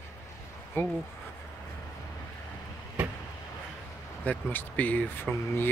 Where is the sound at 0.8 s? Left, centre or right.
Left.